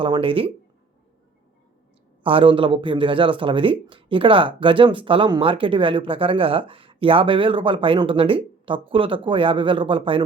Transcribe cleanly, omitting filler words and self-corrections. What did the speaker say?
స్థలం అండి ఇది. 638 గజాల స్థలం ఇది. ఇక్కడ గజం స్థలం మార్కెట్ వాల్యూ ప్రకారంగా 50,000 రూపాయల పైన ఉంటుందండి. తక్కువలో తక్కువ 50,000 రూపాయల పైన.